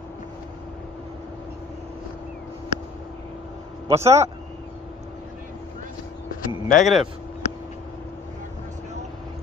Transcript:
What's that? Negative.